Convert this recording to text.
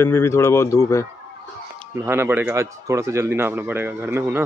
में भी थोड़ा बहुत धूप है, नहाना पड़ेगा आज, थोड़ा सा जल्दी नहाना पड़ेगा, घर में हूँ ना।